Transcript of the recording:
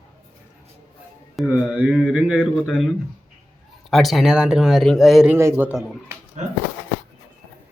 Ring ಆಗಿರ್ ಗೊತ್ತಾಗಿಲ್ಲ. At ಶಾನೆ ಅದಾನ್ರಿ. Ring ring ಐತೆ ಗೊತ್ತಲ್ಲ.